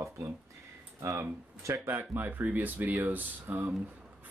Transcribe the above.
Bloom. Check back my previous videos.